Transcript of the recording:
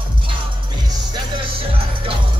Pop, bitch, that's that shit I don't.